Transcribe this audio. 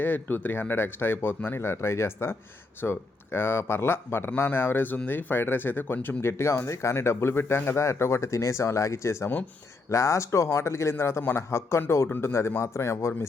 200-300 extra అయిపోతుందని ఇలా try చేస్తా. సో పర్లా, butter non average ఉంది. ఫ్రైడ్ రైస్ అయితే కొంచెం గట్టిగా ఉంది, కానీ డబ్బులు పెట్టాం కదా, ఎట్టొకటి తినేసాము, లాగిచ్చేసాము. లాస్ట్ హోటల్కి వెళ్ళిన తర్వాత మన హక్కు అంటూ ఒకటి ఉంటుంది, అది మాత్రం ఎవరు మిస్.